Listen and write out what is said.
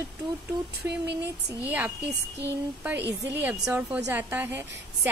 2 to 3 minutes ये आपकी skin पर इजीली एब्जॉर्ब हो जाता है।